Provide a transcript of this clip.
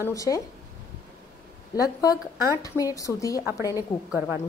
છે. લગભગ 8 મિનિટ સુધી આપણે એને કૂક કરવાનું.